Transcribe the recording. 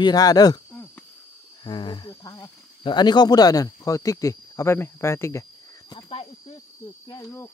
ພີ່ຖ້າເດີ. ອັນນີ້ຂອງຜູ້ໃດນັ້ນ? ຂອງຕິກຕິ. ເອົາໄປໄໝ? ໄປໃຫ້ຕິກເດ້. ເອົາໄປອີກຕິກ ແກ່ລູກ